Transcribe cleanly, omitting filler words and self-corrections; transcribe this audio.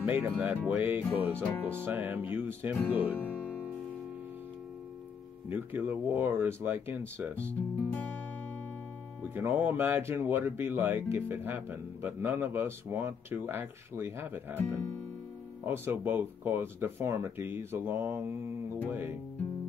Made him that way 'cause Uncle Sam used him good. Nuclear war is like incest. We can all imagine what it'd be like if it happened, but none of us want to actually have it happen. Also, both cause deformities along the way.